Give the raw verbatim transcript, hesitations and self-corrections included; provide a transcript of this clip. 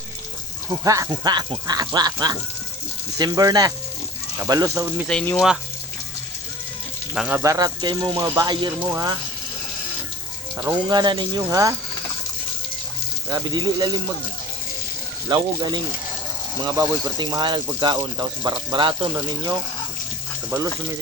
December na. Kabalos na mi sa inyo ha. Mga barat kay mo, mga buyer mo ha. Tarungan na ninyo ha. Grabe dili lalim mag lawog aning mga baboy perting mahal ang pagkaon tapos barat-baraton na ninyo. Kabalos na mi.